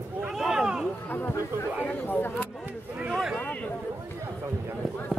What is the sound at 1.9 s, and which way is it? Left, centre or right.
Speech, left.